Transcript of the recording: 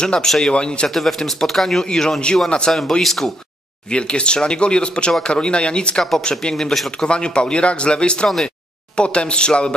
Przejęła inicjatywę w tym spotkaniu i rządziła na całym boisku. Wielkie strzelanie goli rozpoczęła Karolina Janicka po przepięknym dośrodkowaniu Pauli Rak z lewej strony. Potem strzelały